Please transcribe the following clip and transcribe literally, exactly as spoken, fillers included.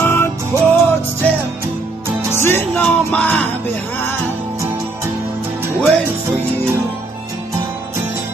Porch step, sitting on my behind, waiting for you.